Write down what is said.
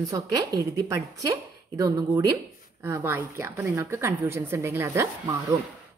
ഒക്കെ എഴുതി പഠിച്ച് ഇതൊന്നും കൂടി വായിക്കുക. അപ്പം നിങ്ങൾക്ക് കൺഫ്യൂഷൻസ് ഉണ്ടെങ്കിൽ അത് മാറും.